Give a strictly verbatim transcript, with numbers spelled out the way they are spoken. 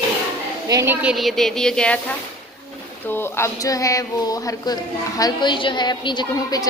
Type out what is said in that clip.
रहने के लिए दे दिया गया था। तो अब जो है वो हर कोई हर कोई जो है अपनी जगहों पे।